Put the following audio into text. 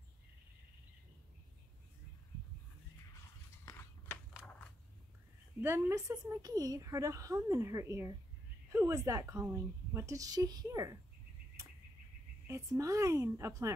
Then Mrs. McGee heard a hum in her ear. Who was that calling? What did she hear? It's mine, a plant.